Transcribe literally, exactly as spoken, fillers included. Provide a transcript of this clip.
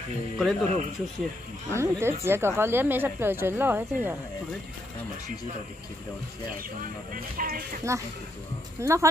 Có lên tôi thử chút xíu. Ừ, tôi chỉ có có liếm mấy sắp rồi chuyện lo hết chứ rồi. Nè, nó.